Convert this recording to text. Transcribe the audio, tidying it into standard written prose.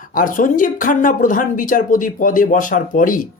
আর সঞ্জীব খান্না প্রধান বিচারপতি পদে বসার পরই।